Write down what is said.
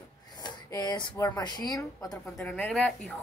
Es War Machine, otra Pantera Negra y